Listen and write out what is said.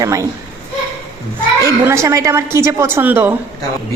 সেমাই, এই বুনা সেমাইটা আমার কি যে পছন্দ।